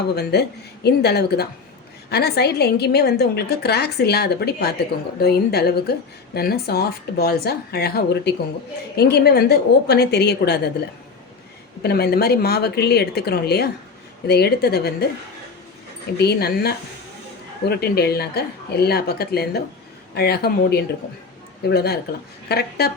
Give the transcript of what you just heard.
வந்து இந்த அளவுக்கு தான். ஆனால் சைடில் எங்கேயுமே வந்து உங்களுக்கு கிராக்ஸ் இல்லாதபடி பார்த்துக்கோங்க. இதோ இந்த அளவுக்கு நல்லா சாஃப்ட் பால்ஸாக அழகாக உருட்டிக்கோங்க. எங்கேயுமே வந்து ஓப்பனே தெரியக்கூடாது அதில். இப்போ நம்ம இந்த மாதிரி மாவை கிள்ளி எடுத்துக்கிறோம் இல்லையா, இதை எடுத்ததை வந்து இப்படி நல்லா உருட்டிண்டேல்னாக்கா எல்லா பக்கத்துலேருந்தும் அழகாக மூடின்னு இருக்கும். இவ்வளோ தான் இருக்கலாம். கரெக்டாக.